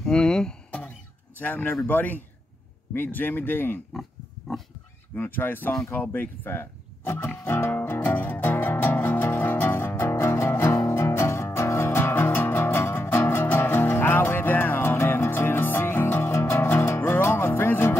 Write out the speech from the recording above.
Mm-hmm. What's happening, everybody? Meet Jimmy Dean. I'm gonna try a song called Bacon Fat. I went down in Tennessee, where all my friends were.